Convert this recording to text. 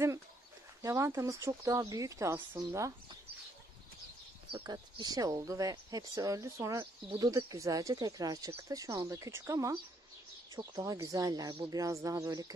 Bizim lavantamız çok daha büyüktü aslında. Fakat bir şey oldu ve hepsi öldü. Sonra budadık güzelce, tekrar çıktı. Şu anda küçük ama çok daha güzeller. Bu biraz daha böyle.